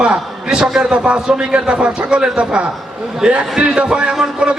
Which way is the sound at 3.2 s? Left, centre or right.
Centre.